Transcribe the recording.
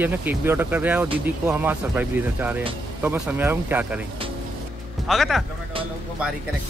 हमने केक भी ऑर्डर कर रहे हैं और दीदी को हम आज सरप्राइज देना चाह रहे हैं, तो मैं समझ रहा हूँ क्या करें। आ गया था? वालों को भारी कलेक्शन।